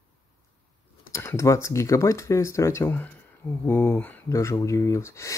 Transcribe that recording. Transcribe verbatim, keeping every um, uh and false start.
двадцать гигабайт я истратил. О, даже удивился.